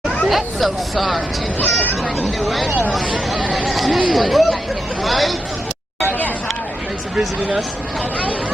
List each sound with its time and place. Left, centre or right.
0.3 s speech: centre
1.6 s speech: left
2.2 s speech: centre